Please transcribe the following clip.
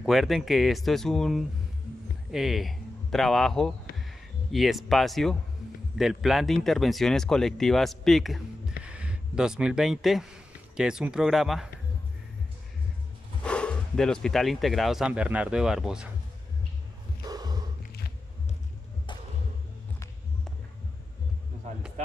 Recuerden que esto es un trabajo y espacio del Plan de Intervenciones Colectivas PIC 2020, que es un programa del Hospital Integrado San Bernardo de Barbosa.